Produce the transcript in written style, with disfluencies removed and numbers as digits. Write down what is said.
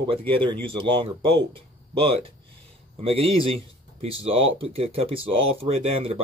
Pull back together and use a longer bolt. But to make it easy, cut pieces of all thread down that are